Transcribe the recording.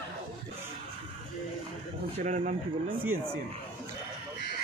এখন চ্যানেলের নাম কি বললেন? CN।